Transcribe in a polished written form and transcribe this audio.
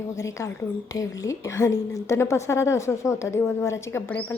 वगैरे काढून ठेवली आणि नंतर पसारा तसंच होता. दिवसभराचे कपडे पण.